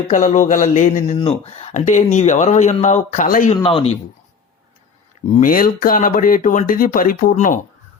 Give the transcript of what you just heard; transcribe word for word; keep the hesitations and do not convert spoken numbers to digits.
మేల్కలలో గల లేని నిన్ను అంటే నీవెవరివై ఉన్నావు? కలై ఉన్నావు నీవు. మేల్క అనబడేటువంటిది పరిపూర్ణం.